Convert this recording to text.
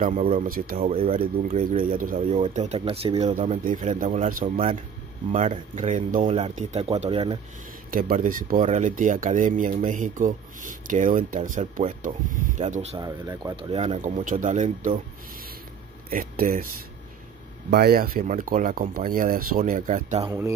Bro, my sister, hope everybody doing great, great. Ya tú sabes, yo, esta es otra clase de video totalmente diferente. Vamos a hablar sobre Mar Rendón, la artista ecuatoriana que participó en Reality Academia en México, quedó en tercer puesto. Ya tú sabes, la ecuatoriana con mucho talento. Este es, vaya a firmar con la compañía de Sony acá en Estados Unidos.